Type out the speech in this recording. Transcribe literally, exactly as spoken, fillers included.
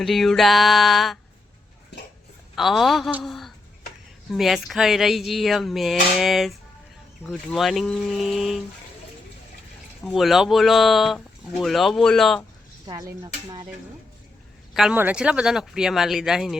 રીવડા, ઓહો, મેસ ખાઈ રહી જી હે મેસ. ગુડ મોર્નિંગ, બોલો બોલો બોલો બોલો. કાલે નખ મારે હો. કાલ મને છેલ્લા બધા નખપ્રિયા માર લીધા હે ને.